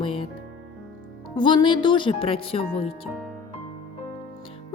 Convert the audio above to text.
Мед. Вони дуже працьовиті.